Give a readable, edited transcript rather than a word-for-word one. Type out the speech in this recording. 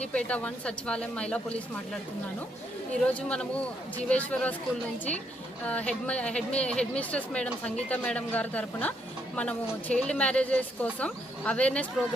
పేట 1 సచివాలయం మహిళా పోలీస్ మాట్లాడుతున్నాను. ఈరోజు మనము జీవేశ్వర స్కూల్ నుంచి head mistress madam సంగీత మేడం గారి తరపున మనము చైల్డ్ మ్యారేజెస్ కోసం అవేర్నెస్ ప్రోగ్రామ్.